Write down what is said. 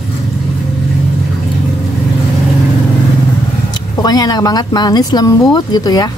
Pokoknya enak banget, manis, lembut gitu ya.